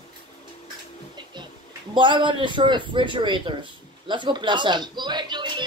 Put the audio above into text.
Thank God. But I gotta destroy refrigerators. Let's go Pleasant. Where do we?